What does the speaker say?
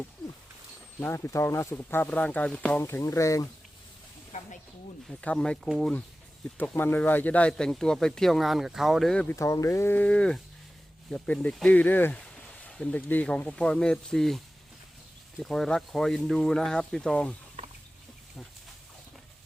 นะพี่ทองนะสุขภาพร่างกายพี่ทองแข็งแรง คำให้คูณ ให้ค้ำให้คูณจิตตกมันไวๆจะได้แต่งตัวไปเที่ยวงานกับเขาเด้อพี่ทองเด้อ อย่าเป็นเด็กดื้อเด้อ เป็นเด็กดีของพ่อพ่อแม่ FC ที่คอยรักคอยเอ็นดูนะครับ พี่ทอง